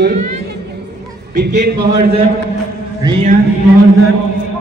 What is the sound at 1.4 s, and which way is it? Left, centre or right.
Speech, right.